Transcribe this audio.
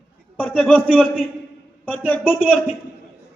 प्रत्येक वस्तीवरती, प्रत्येक बूथवरती.